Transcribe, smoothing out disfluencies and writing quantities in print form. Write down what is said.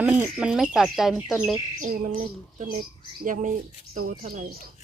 มันไม่สะใจมันต้นเล็ก เออมันไม่ต้นเล็กยังไม่โตเท่าไหร่